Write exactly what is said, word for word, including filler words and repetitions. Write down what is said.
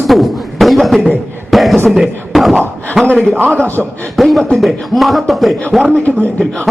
ക്രിസ്തു ദൈവത്തിന്റെ തേജസിന്റെ പ്രഭ. അങ്ങനെങ്കിൽ ആകാശം ദൈവത്തിന്റെ മഹത്വത്തെ വർണ്ണിക്കുന്നുവെങ്കിൽ.